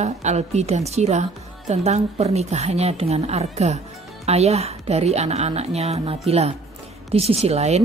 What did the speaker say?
Albi dan Shira tentang pernikahannya dengan Arga, ayah dari anak-anaknya Nabila. Di sisi lain,